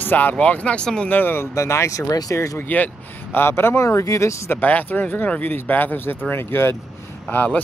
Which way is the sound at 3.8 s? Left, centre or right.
Left.